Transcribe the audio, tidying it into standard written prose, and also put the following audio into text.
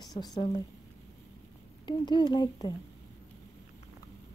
So silly. Don't do it like that.